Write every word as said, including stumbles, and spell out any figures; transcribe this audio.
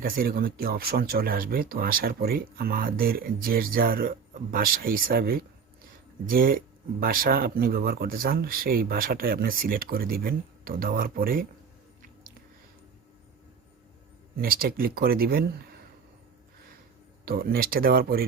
কাছে এরকম একটি অপশন চলে আসবে। তো আসার পরে আমাদের যে যার ভাষা হিসাবে যে ভাষা আপনি ব্যবহার করতে চান সেই ভাষাটাই আপনি সিলেক্ট করে দিবেন। তো দেওয়ার পরে নেক্সটে ক্লিক করে দিবেন। তো নেক্সটে দেওয়ার পরে।